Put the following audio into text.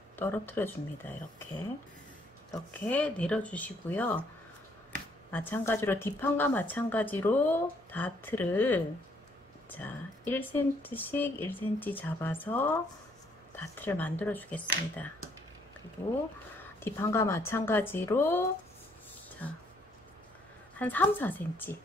떨어뜨려 줍니다. 이렇게 내려주시고요. 마찬가지로 뒷판과 마찬가지로 다트를 자, 1cm씩 1cm 잡아서 다트를 만들어 주겠습니다. 그리고 뒷판과 마찬가지로 자, 한 3, 4cm.